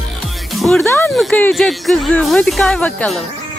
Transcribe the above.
Buradan mı kayacak kızım? Hadi kay bakalım.